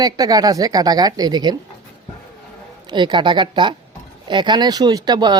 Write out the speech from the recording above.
একটা গাঁট আছে, কাটা গাঁট, এই দেখেন এই কাটা গাঁটটা, এখানে সুইচটা।